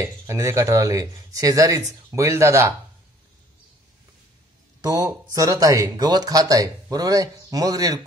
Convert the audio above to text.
आणि नदी काठावर आले. शेजारीच बैलदादा तो चरत आहे, गवत खात आहे, बरोबर आहे. मग.